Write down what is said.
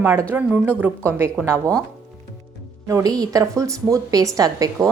ಮಾಡಿದ್ರು ನುಣ್ಣಗೆ ರುಬ್ಕೊಬೇಕು ನಾವು. ನೋಡಿ, ಈ ಥರ full smooth paste ಆಗಬೇಕು.